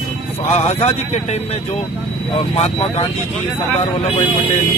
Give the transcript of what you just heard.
आज़ादी के टाइम में जो महात्मा गांधी जी, सरदार वल्लभ भाई पटेल।